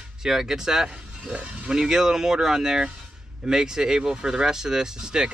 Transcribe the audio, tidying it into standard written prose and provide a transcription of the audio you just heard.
See how it gets that? When you get a little mortar on there, it makes it able for the rest of this to stick.